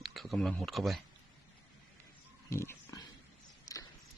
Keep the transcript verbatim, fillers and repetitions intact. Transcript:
เขากำลังหดเข้าไป นี่